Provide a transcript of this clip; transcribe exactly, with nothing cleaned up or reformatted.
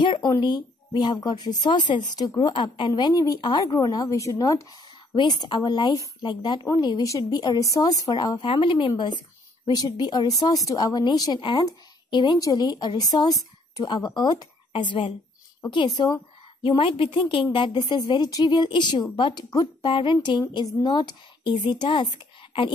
Here only we have got resources to grow up, and when we are grown up, we should not waste our life like that only. We should be a resource for our family members. We should be a resource to our nation and eventually a resource to our earth as well. Okay, so you might be thinking that this is very trivial issue, but good parenting is not easy task. And